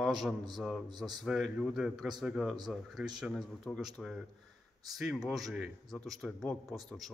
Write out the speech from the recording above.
Važan za sve ljude, pre svega za hrišćane, zbog toga što je Sin Božiji, zato što je Bog postao čovek.